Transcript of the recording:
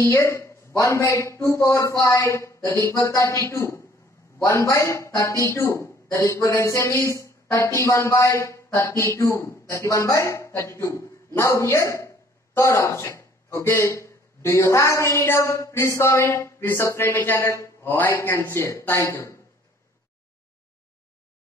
Here 1 by 2 power 5, that equal 32. 1 by 32, that equal LCM is 31 by 32. 31 by 32. Now here third option. Okay. Do you have any doubt? Please comment. Please subscribe my channel, like and share. Thank you.